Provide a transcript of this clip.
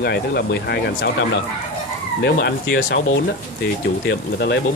Ngày tức là 12.600 đồng. Nếu mà anh chia 64 á, thì chủ tiệm người ta lấy.